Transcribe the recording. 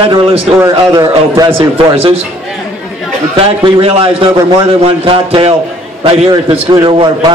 Federalist or other oppressive forces. In fact, we realized over more than one cocktail right here at the Schooner Wharf.